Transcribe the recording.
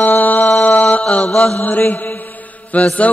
ظهره.